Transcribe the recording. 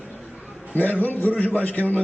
Merhum kurucu başkanımız.